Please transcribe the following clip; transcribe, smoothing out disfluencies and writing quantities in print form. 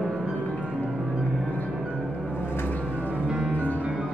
(no speech)